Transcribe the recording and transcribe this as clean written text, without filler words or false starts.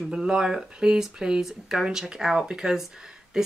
Below, please, please go and check it out, because this